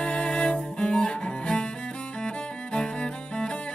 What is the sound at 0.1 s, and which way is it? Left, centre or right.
Music, left.